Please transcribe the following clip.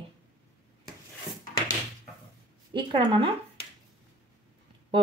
ఇక్కడ మనం.